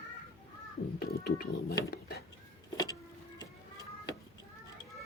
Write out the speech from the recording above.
Тут воно має бути.